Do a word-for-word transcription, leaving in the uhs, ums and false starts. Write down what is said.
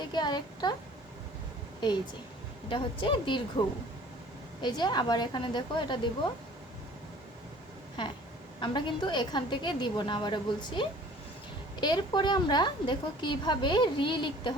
থেকে আরেকটা, এই যে এটা হচ্ছে দীর্ঘ উ। এই যে আবার এখানে দেখো এটা দেব, হ্যাঁ আমরা কিন্তু এখান থেকে দিব না, আবারও বলছি। এরপরে আমরা দেখো কিভাবে রি লিখতে হয়।